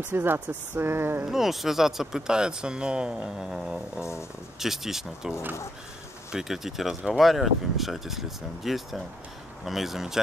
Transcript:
Связаться с Ну, связаться пытается, но частично то прекратите разговаривать, вы мешаете следственным действиям. На мои замечания.